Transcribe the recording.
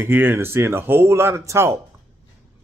Hearing and seeing a whole lot of talk.